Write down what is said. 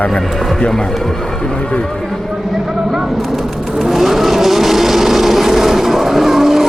ามกันเยอะมาก